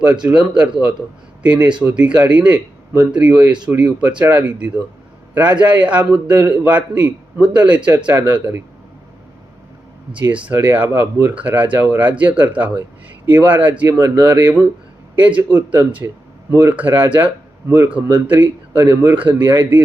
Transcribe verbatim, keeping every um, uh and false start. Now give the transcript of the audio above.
પર જુલમ કરતો હતો તેને શોધી કાઢીને મંત્રીઓએ સૂળી ઉપર ચડાવી દીધો. રાજાએ આ મુદ્દલ વાતની મુદ્દલે ચર્ચા ન કરી. જે સ્થળે આવા મૂર્ખ રાજાઓ રાજ્ય કરતા હોય એવા રાજ્યમાં ન રહેવું એ જ ઉત્તમ છે. મૂર્ખ રાજા, મૂર્ખ મંત્રી અને મૂર્ખ ન્યાયાધીશ.